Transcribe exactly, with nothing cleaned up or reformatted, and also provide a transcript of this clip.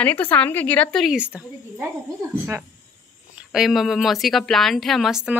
नहीं तो शाम के गिरत तो रहीस था। हाँ। और ये मौसी का प्लांट है मस्त।